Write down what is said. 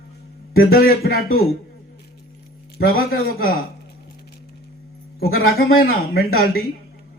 పెద్దలు చెప్పినట్టు ప్రభాకర్ ఒక రకమైన మెంటాలిటీ.